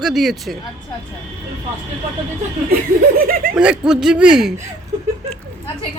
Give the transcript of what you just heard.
দিয়েছে। আচ্ছা আচ্ছা, মানে কুচবি। আচ্ছা।